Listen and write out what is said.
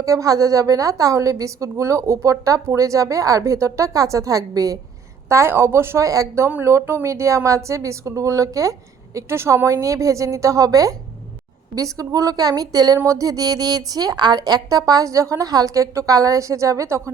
ভাজা যাবে না, তাহলে বিস্কুটগুলো উপরটা পুড়ে যাবে আর ভেতরটা কাঁচা থাকবে। তাই অবশ্যই একদম low to medium আছে বিস্কুটগুলোকে একটু সময় নিয়ে ভেজে নিতে হবে। বিস্কুটগুলোকে আমি তেলের মধ্যে দিয়ে দিয়েছি, আর একটা পাশ যখন হালকা একটু কালার এসে যাবে তখন।